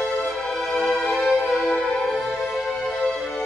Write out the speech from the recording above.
(no speech)